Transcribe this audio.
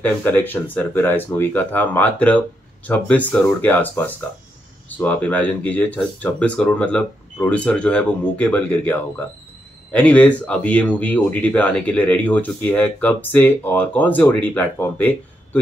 Time collection Sarfira इस movie का था मात्र 26 करोड़ के आसपास का। सो आप इमेजिन कीजिए 26 करोड़ मतलब प्रोड्यूसर जो है वो मुंह के बल गिर गया होगा। एनीवेज, अभी ये मूवी ओटीटी पे आने के लिए रेडी हो चुकी है। कब से और कौन से ओटीटी प्लेटफॉर्म पे, तो